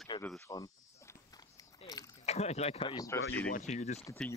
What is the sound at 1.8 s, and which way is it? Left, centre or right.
Speech, left.